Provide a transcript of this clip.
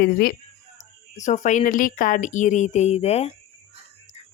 ಇದ್ವಿ. So finally card ಈ ರೀತಿ ಇದೆ.